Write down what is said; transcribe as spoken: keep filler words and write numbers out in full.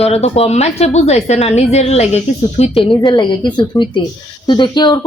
তোরা তো কম মাইছে বুঝাইছে না নিজের লাগে কিছু থুইতে, নিজের লাগে কিছু থুইতে। তুই তো কেউ।